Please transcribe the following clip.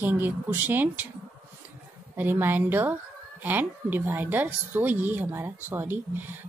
Quotient, remainder and divider. So ये हमारा, sorry.